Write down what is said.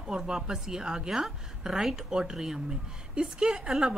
और वापस ये आ गया राइट ओट्रियम में। इसके अलावा।